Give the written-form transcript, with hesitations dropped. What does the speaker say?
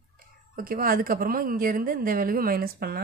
ஓகேவா? அதுக்கப்புறமா இங்கேருந்து இந்த வேல்யூ மைனஸ் பண்ணால்.